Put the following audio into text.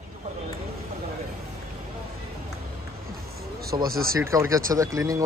सो बस इस seat cover की अच्छे से क्लीनिंग।